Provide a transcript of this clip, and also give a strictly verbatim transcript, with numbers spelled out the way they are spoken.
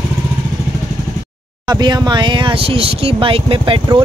अभी हम आए हैं आशीष की बाइक में पेट्रोल।